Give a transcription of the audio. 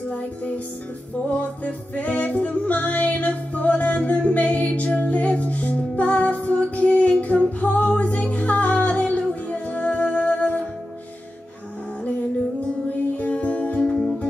Like this, the fourth, the fifth, the minor fall and the major lift, the baffled king composing hallelujah, hallelujah.